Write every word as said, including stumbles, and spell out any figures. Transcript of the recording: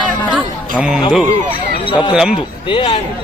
ನಮ್ದು ತಪ್ಪು, ನಮ್ದು.